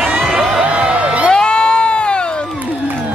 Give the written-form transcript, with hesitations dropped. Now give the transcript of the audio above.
Run!